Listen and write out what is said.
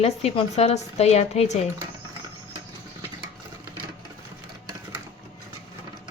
લસ્સી પણ સરસ તૈયાર થઈ જાય.